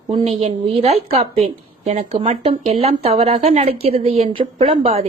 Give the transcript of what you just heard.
உன்னை என் உயிராய் காப்பேன். எனக்கு மட்டும் எல்லாம் தவறாக நடக்கிறது என்று புலம்பாதே.